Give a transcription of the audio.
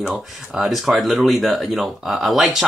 You know, this card literally, a light